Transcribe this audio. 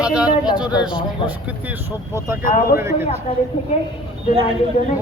হাজার বছরের সংস্কৃতি সভ্যতাকে ধরে রেখেছে। আপনাদের থেকে।